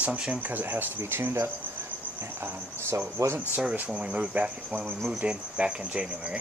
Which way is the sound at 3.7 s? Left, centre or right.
Right.